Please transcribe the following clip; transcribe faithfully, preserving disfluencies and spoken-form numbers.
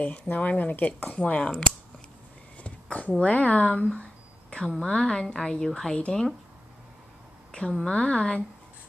Now I'm gonna get Clem. Clem, come on, are you hiding? Come on.